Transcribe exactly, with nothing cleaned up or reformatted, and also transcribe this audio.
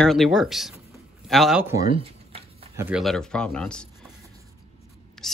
Apparently works. Al Alcorn, have your letter of provenance.